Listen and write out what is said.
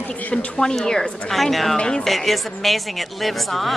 It's been 20 years. It's kind of amazing. It is amazing. It lives on.